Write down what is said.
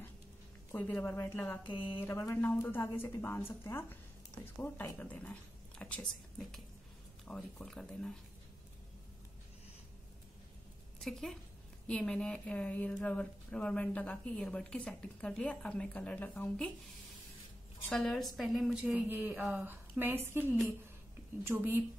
कोई भी rubber band लगा के, रबर बैंड ना हो तो धागे से भी बांध सकते हैं आप। तो इसको टाई कर देना है अच्छे से, देखिए, और इक्वल कर देना है, ठीक है। ये मैंने ये रबर बैंड लगा के ईयरबड की सेटिंग कर लिया। अब मैं कलर लगाऊंगी। कलर्स पहले मुझे ये मैं इसके लिए जो भी